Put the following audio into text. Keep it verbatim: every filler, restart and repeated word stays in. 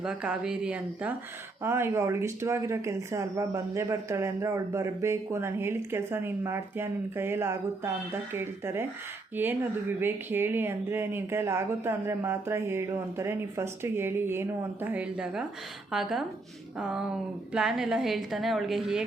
ಕಾವೇರಿ ಅಂತ. ಇವಾಗ ಅವಳಿಗೆ ಇಷ್ಟವಾಗಿರೋ ಕೆಲಸ ಅಲ್ವಾ, ಬಂದೇ ಬರ್ತಾಳೆ ಅಂದರೆ ಅವಳು ಬರಬೇಕು, ನಾನು ಹೇಳಿದ ಕೆಲಸ ನೀನು ಮಾಡ್ತೀಯಾ, ನಿನ್ನ ಕೈಯಲ್ಲಿ ಆಗುತ್ತಾ ಅಂತ ಕೇಳ್ತಾರೆ. ಏನದು ವಿವೇಕ್ ಹೇಳಿ ಅಂದರೆ, ನಿನ್ನ ಕೈಯಲ್ಲಿ ಆಗುತ್ತಾ ಅಂದರೆ ಮಾತ್ರ ಹೇಳು ಅಂತಾರೆ. ನೀವು ಫಸ್ಟ್ ಹೇಳಿ ಏನು ಅಂತ ಹೇಳಿದಾಗ ಆಗ ಪ್ಲ್ಯಾನ್ ಎಲ್ಲ ಹೇಳ್ತಾನೆ ಅವಳಿಗೆ ಹೇಗೆ.